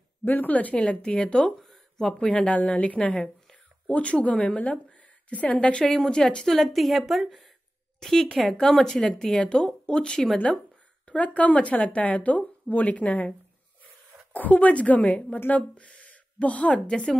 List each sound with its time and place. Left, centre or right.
0.2 s a woman's voice: left; by 6.5 s centre
6.5 s a woman's voice: centre; by 13.3 s left
14.3 s a woman's voice: left
15.3 s a woman's voice: left